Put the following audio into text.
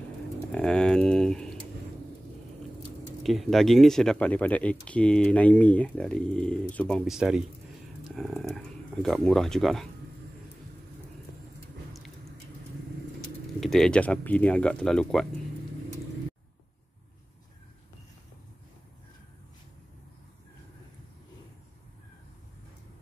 And okay, daging ni saya dapat daripada AK Naimi dari Subang Bistari. Agak murah jugalah. Kita adjust api ni agak terlalu kuat.